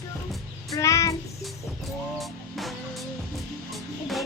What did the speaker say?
Plants.